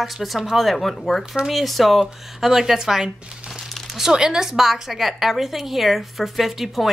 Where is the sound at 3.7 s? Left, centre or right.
Centre.